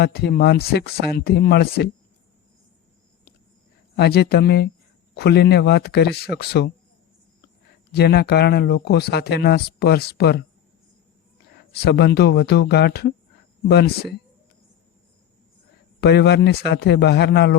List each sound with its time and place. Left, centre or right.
0.0 s speech: left
3.9 s speech: left
7.9 s speech: left
11.7 s speech: left
16.0 s speech: left